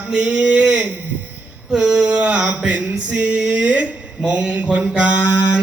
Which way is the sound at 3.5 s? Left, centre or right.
Right.